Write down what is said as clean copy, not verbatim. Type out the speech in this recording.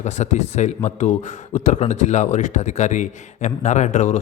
Satish sail ಮತ್ತು ಉತ್ತರ ಕನ್ನಡ ಜಿಲ್ಲಾ ವರಿಷ್ಠಾಧಿಕಾರಿ ಎಂ ನಾರಾಯಣರವರು.